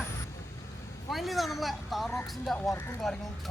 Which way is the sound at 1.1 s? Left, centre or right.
Centre.